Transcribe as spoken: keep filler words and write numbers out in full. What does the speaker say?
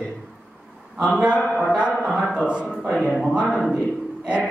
আমরা হঠাৎ তাহার দর্শন পাইয়া মহানন্দে এক।